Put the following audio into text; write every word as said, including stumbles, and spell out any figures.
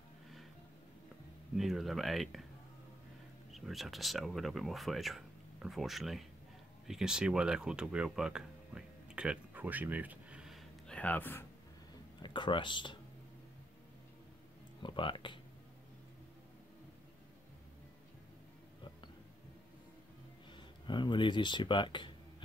Neither of them ate, so we just have to settle with a little bit more footage, unfortunately. You can see why they're called the wheel bug. Well, you could before she moved. They have a crest on the back. And we'll leave these two back.